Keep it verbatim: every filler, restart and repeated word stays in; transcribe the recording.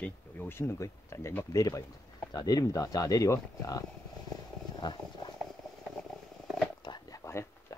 요, 요 심는 거예요. 자, 이제 이만큼 내려봐요. 이제. 자, 내립니다. 자, 내려. 자, 자, 자, 자, 이제 봐요. 자.